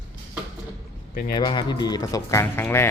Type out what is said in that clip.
เป็นไงบ้างครับพี่บีประสบการณ์ครั้งแรก?